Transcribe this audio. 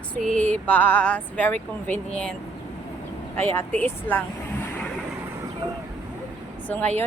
Taxi, bus, very convenient. Kaya tiis lang. So ngayon,